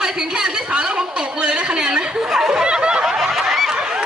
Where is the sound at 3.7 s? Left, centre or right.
Centre.